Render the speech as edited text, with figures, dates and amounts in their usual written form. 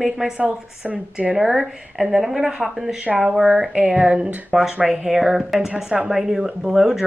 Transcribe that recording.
Make myself some dinner, and then I'm gonna hop in the shower and wash my hair and test out my new blow